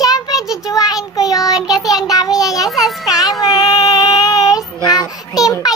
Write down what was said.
Siyempre, jujuwain ko yon kasi ang dami niya niya subscribers. Team.